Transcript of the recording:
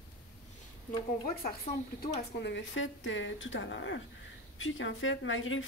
Donc on voit que ça ressemble plutôt à ce qu'on avait fait tout à l'heure, puis qu'en fait, malgré le